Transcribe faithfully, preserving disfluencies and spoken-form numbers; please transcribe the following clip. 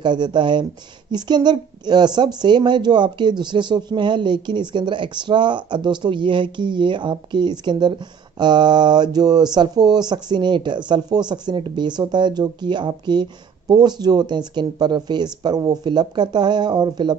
कर देता है। इसके अंदर सब सेम है जो आपके दूसरे सोप्स में है, लेकिन इसके अंदर एक्स्ट्रा दोस्तों ये है कि ये आपके इसके अंदर जो सल्फोसक्सिनेट सल्फोसक्सिनेट बेस होता है जो कि आपके पोर्स जो होते हैं स्किन पर, फेस पर, वो फिलअप करता है और फिलअप।